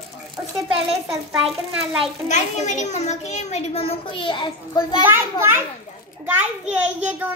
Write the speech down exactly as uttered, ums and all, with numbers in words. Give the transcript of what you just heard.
उससे पहले सब्सक्राइब करना, लाइक करना। गाइस ये मेरी मम्मा की है, मेरी मम्मा को ये guys guys guys ये ये दोनों।